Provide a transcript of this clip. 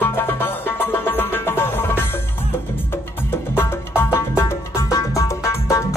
(no speech)